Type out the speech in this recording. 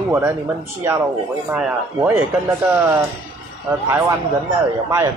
我的，你们需要了我会卖啊。我也跟那个台湾人呢也卖。